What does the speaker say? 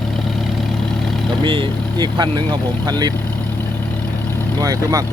ก็มีอีกพันหนึ่งครับผม1,000 ลิตร หน่วยคือมัก